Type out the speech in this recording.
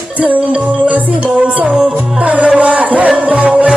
ถึงบองละสิบองโซ ตะละวะ ถึงบองละ